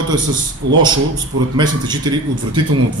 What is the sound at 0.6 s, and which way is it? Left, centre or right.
Speech, right.